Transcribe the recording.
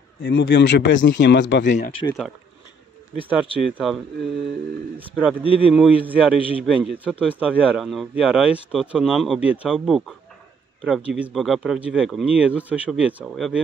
Mówią, że bez nich nie ma zbawienia. Czyli tak, wystarczy ta sprawiedliwy mój z wiary żyć będzie. Co to jest ta wiara? No, wiara jest to, co nam obiecał Bóg. Prawdziwy z Boga prawdziwego. Mnie Jezus coś obiecał. Ja wiem,